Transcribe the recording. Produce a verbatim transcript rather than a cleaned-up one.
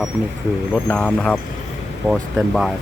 ครับนี่คือรถน้ำนะครับ พอ standby.